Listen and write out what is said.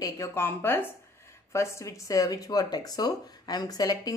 Take your compass. First, which vertex? So I am selecting.